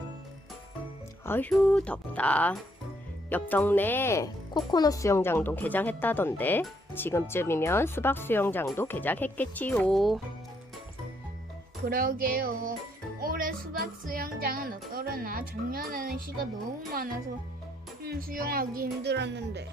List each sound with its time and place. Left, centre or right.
1.2 s speech: centre
11.9 s a woman's voice: right
13.1 s music: right
18.0 s a woman's voice: right